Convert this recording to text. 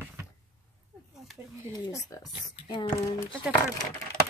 I'm gonna use this. And That's a purple.